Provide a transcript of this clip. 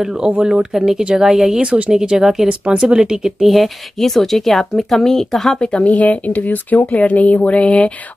Overload करने की जगह या ये सोचने की जगह कि रिस्पॉन्सिबिलिटी कितनी है, ये सोचे कि आप में कमी कहाँ पे कमी है, इंटरव्यूज़ क्यों क्लियर नहीं हो रहे हैं।